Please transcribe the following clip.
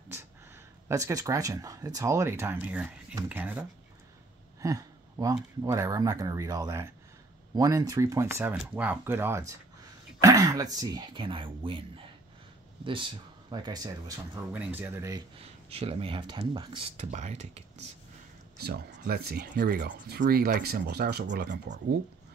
Let's get scratching. It's holiday time here in Canada. Huh. Well, whatever. I'm not going to read all that. 1 in 3.7. Wow, good odds. Let's see. Can I win? This, like I said, was from her winnings the other day. She let me have 10 bucks to buy tickets. So, let's see. Here we go. 3 like symbols. That's what we're looking for. Ooh.